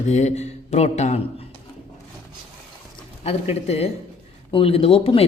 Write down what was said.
Proton. அதற்கடுத்து உங்களுக்கு இந்த ஒப்புமை.